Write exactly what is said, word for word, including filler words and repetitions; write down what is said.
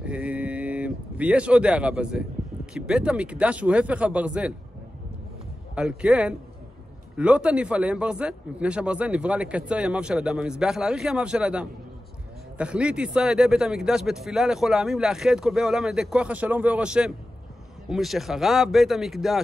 ויש עוד הערה בזה, כי בית המקדש הוא הפך הברזל. על כן, לא תניף עליהם ברזל, מפני שהברזל נברא לקצר ימיו של אדם, המזבח להאריך ימיו של אדם. תכלית ישראל על ידי בית המקדש בתפילה לכל העמים, לאחד כל באי עולם על ידי כוח השלום ואור השם. ומשחרב בית המקדש.